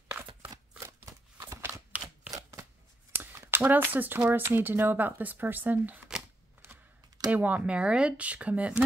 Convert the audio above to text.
What else does Taurus need to know about this person? They want marriage, commitment.